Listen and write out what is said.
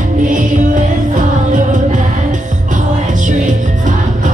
Me with all your bad poetry.